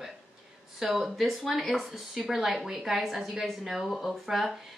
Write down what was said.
So this one is super lightweight, guys. As you guys know, Ofra